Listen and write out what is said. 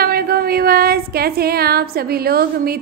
अस्सलाम व्यूअर्स, कैसे हैं आप सभी लोग? उम्मीद।